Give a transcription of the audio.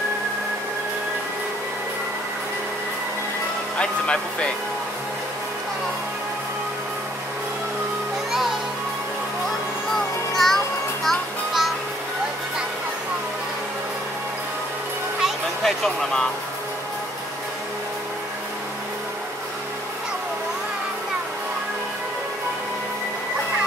哎，你怎么还不飞？因为我梦高很高很高，我把它梦高。门太重了吗？像我妈妈。